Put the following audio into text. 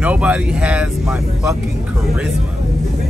Nobody has my fucking charisma.